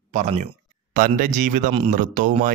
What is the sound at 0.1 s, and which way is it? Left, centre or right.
A man's voice, right.